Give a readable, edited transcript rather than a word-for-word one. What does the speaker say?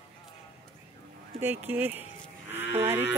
देखिए हमारी।